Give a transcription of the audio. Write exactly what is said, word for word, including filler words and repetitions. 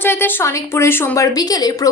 পঞ্চায়েতের সনিকপুরে সোমবার বিকেলে।